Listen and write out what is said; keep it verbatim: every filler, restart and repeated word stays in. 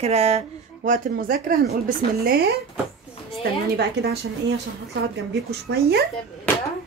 وقت المذاكرة هنقول بسم الله. استنوني بقى كده عشان إيه، عشان هطلع اقعد جنبيكوا شوية. طب إيه ده؟